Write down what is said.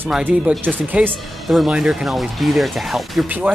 ID, but just in case, the reminder can always be there to help. Your POS